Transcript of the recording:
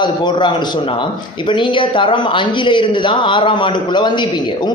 போடுறாங்கன்னு சொன்னால், இப்போ நீங்கள் தரம் 5ல இருந்து தான் 6ஆம் ஆண்டுக்குள்ளே வந்திருப்பீங்க.